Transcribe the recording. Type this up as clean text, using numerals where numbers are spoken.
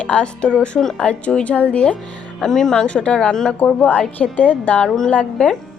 আস্ত রসুন আর চুই ঝাল দিয়ে আমি মাংসটা রান্না করব, আর খেতে দারুণ লাগবে।